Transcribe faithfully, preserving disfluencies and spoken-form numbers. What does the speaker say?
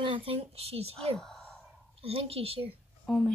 I think she's here. I think she's here. Oh my.